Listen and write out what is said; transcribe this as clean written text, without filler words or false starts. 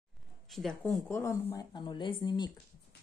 Și de acum încolo nu mai anulez nimic.